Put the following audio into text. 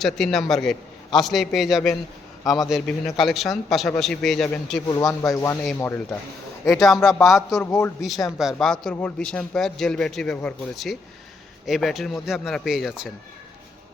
3 number gate আসলেই পেয়ে যাবেন আমাদের বিভিন্ন কালেকশান, পাশাপাশি পেয়ে যাবেন 111/1 এই মডেলটা। এটা আমরা 72 volt 20 ampere, 72 volt 20 ampere gel battery ব্যবহার করেছি। এই ব্যাটারির মধ্যে আপনারা পেয়ে যাচ্ছেন।